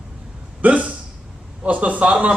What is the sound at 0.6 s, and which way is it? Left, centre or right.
Hiccup, right.